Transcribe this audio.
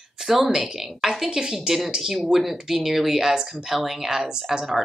Filmmaking. I think if he didn't, he wouldn't be nearly as compelling as an artist.